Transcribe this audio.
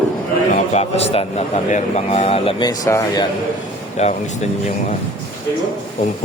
Mga Pakistan na meron mga lamesa, ayan. Kaya kung gusto niyo yung umupo.